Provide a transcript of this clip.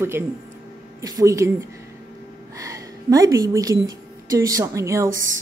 If we can, maybe we can do something else.